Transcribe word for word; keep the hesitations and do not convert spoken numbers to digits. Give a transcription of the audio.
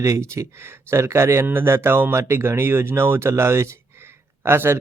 રહી છે. સરકારે અન્નદાતાઓ માટે ઘણી યોજનાઓ ચલાવે છે. આ.